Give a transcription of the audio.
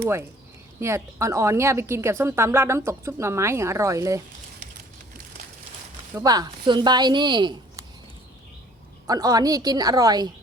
ด้วย เนี่ยอ่อนๆเนี่ยไปกินกับส้มตำราดน้ำตกซุปหน่อไม้อย่างอร่อยเลย รู้ป่ะส่วนใบนี่ อ่อนๆนี่กินอร่อย